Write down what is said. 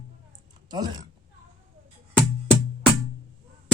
তাহলে।